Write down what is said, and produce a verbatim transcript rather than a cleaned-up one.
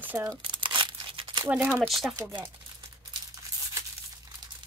So, wonder how much stuff we'll get.